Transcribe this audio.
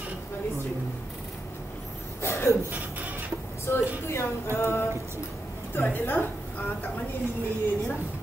Sebagai strip. So itu adalah kat mana link layer ni lah.